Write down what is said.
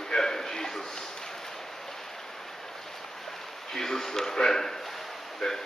We have in Jesus. Jesus is a friend that